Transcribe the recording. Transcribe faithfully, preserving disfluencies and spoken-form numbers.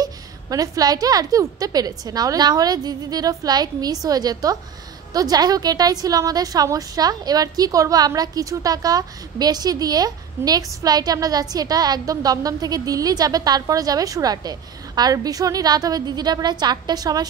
মানে ফ্লাইটে আর কি উঠতে পেরেছে, না হলে না হলে দিদিদেরও ফ্লাইট মিস হয়ে যেত। তো যাই হোক, এটাই ছিল আমাদের সমস্যা। এবার কি করব, আমরা কিছু টাকা বেশি দিয়ে নেক্সট ফ্লাইটে আমরা যাচ্ছি। এটা একদম দমদম থেকে দিল্লি যাবে, তারপরে যাবে সুরাটে। আর ভীষণই রাত হবে, দিদিরা প্রায় চারটের সময়।